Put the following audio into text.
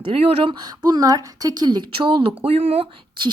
Bunlar tekillik, çoğulluk uyumu,